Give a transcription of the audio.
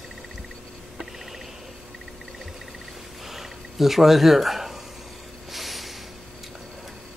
This right here.